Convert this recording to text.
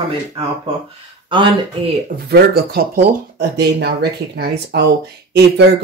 Coming up on a Virgo couple. They now recognize how a Virgo